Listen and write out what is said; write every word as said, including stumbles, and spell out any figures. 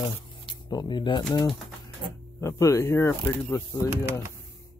Uh, don't need that now. I put it here. I figured with the uh,